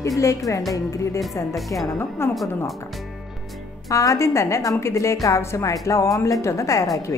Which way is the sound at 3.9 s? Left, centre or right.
Left.